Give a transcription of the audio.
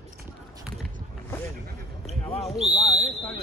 Venga, va, Gus, va, está bien.